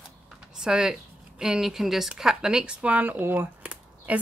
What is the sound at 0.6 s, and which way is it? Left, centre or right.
Speech, centre.